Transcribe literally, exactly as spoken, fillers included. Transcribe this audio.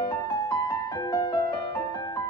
(no speech)